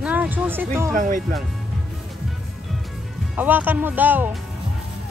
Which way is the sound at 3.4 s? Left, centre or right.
Centre.